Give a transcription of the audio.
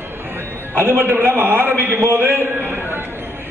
அது மட்டும் இல்லாம ஆரம்பிக்கும் போது.